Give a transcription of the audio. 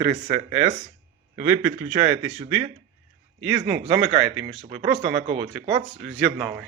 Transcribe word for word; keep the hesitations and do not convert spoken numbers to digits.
три S ви підключаєте сюди і, ну, замикаєте між собою. Просто на колодці клац, з'єднали.